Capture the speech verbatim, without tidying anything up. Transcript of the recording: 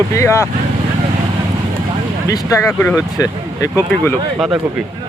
Copy আহ বিশ টাকা করে হচ্ছে এই কপিগুলো, বাঁধাকপি।